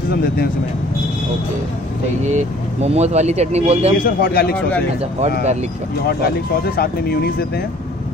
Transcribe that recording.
हम देते हैं इसमें। ओके, तो ये मोमोज वाली चटनी बोलते हैं? ये sir hot garlic sauce है। अच्छा, hot garlic sauce. ये hot garlic sauce है, साथ में मेयोनीज देते हैं।